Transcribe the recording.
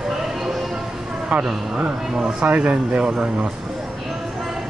春のね、もう最善でございます。